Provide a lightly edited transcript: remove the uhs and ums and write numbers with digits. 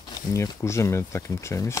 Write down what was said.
Nie wkurzymy takim czymś.